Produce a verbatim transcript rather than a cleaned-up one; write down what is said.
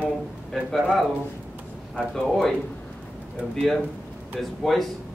Esperado hasta hoy, el día después.